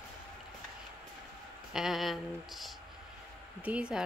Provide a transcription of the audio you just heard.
And these are